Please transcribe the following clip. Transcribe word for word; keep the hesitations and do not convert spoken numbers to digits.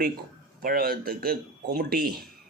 பழத்துக்கு கொமுட்டி.